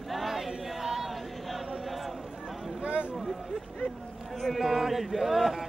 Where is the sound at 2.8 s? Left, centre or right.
Right.